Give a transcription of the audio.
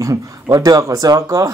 Wote wako soko.